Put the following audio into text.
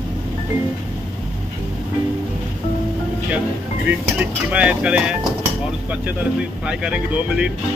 उसके बाद green chilli कीमा add करें हैं और उसको अच्छे तरह से फ्राई करेंगे 2 मिनट।